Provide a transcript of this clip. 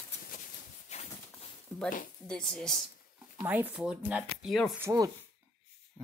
But this is my food, not your food.